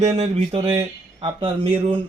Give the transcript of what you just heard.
ভিতরে আপনার মেরুন।